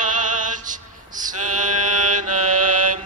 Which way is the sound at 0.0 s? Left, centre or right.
Right.